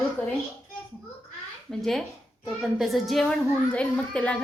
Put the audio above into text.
करेन, म्हणजे तो पण त्याचं जेवण होऊन जाईल. मग त्याला.